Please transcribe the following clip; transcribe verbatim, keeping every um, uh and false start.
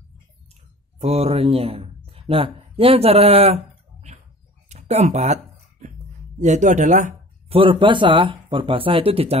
Bornya. Nah, yang cara keempat yaitu adalah bor basah. Bor basah itu dicampur.